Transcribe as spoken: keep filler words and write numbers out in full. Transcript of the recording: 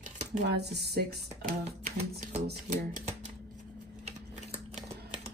Why is the Six of Pentacles here?